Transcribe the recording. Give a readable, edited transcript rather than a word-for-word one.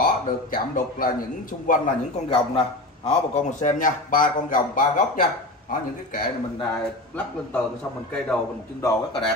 Đó, được chạm đục là những xung quanh là những con rồng nè. Đó, bà con mình xem nha, ba con rồng ba góc nha. Đó, những cái kệ này mình lắp lên tường xong mình cây đồ mình trưng đồ rất là đẹp.